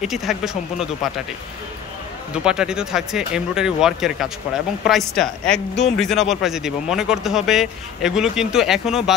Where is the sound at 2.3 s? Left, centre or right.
Centre.